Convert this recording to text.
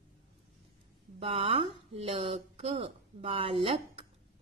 बालक, बालक।